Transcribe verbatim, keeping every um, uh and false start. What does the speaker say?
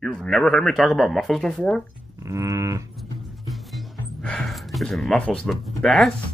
You've never heard me talk about Muffles before? Mm. Isn't Muffles the best?